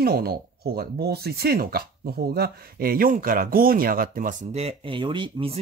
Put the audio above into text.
能の方が、防水性能かの方が、4から5に上がってますんで、より水